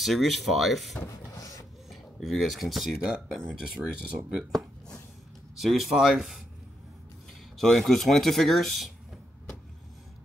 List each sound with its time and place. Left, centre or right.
0.0 s speech: centre
1.4 s rub: left
1.9 s speech: centre
4.5 s a sound: centre
5.6 s speech: centre
7.5 s speech: centre